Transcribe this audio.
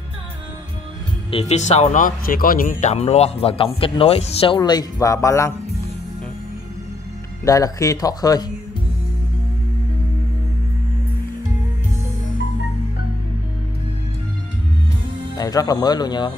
Thì phía sau nó sẽ có những trạm loa và cổng kết nối 6 ly và ba lăng. Đây là khi thoát hơi. Này rất là mới luôn nha.